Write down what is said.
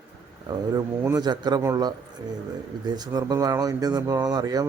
ഒരു 3 ചക്രമുള്ള, വിദേശ നിർമ്മിതമാണോ ഇന്ത്യൻ നിർമ്മിതമാണോ എന്ന് അറിയാൻ.